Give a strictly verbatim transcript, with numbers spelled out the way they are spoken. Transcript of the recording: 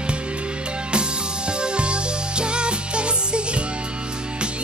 Can't they see?